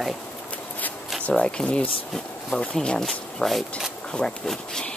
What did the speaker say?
So I can use both hands right correctly.